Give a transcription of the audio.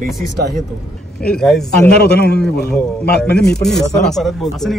Resist आहे तो. Guys, अंधार होता ना म्हणून मी बोललो. हो, म्हणजे मी पण नाही जसं मी परत बोलतोय. असं नाही.